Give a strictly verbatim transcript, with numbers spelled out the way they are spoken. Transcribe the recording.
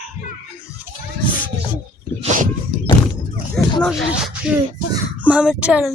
Nożyczki. Mamy challenge.